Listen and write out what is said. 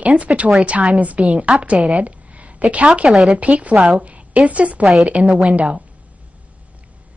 Inspiratory time is being updated, the calculated peak flow is displayed in the window.